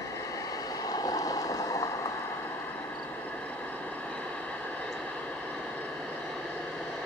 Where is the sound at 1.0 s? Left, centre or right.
Left.